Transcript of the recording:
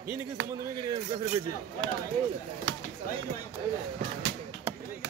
மீனுக்கு சம்மந்தமே கிடையாது பேசுகிற பேச்சு.